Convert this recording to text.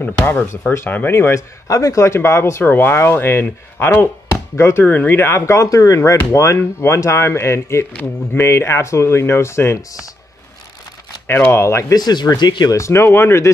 To Proverbs the first time. But anyways, I've been collecting Bibles for a while, and I don't go through and read it. I've gone through and read one time, and it made absolutely no sense at all. Like, this is ridiculous. No wonder this